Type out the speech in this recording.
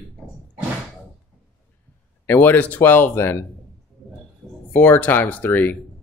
And what is 12 then? 4 times 3.